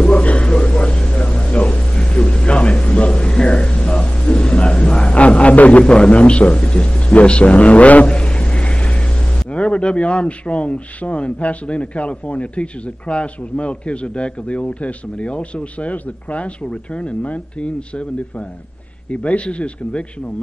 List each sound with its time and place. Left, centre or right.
0.0 s speech: left
19.0 s speech: left